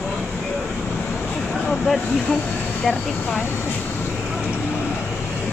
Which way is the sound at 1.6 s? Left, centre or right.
Left.